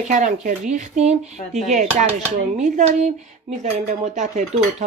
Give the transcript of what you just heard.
شکرم که ریختیم دیگه درش رو می‌ذاریم به مدت 2 تا.